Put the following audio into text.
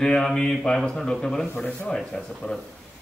ते आम्ही पायापासून डोक्यापर्यंत थोड्याशा व्हायच्या असं परत.